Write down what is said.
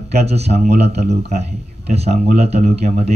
हक्काचा सांगोला तालुका आहे. त्या सांगोला तालुक्यामध्ये.